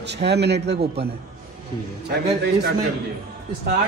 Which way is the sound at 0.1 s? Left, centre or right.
Right.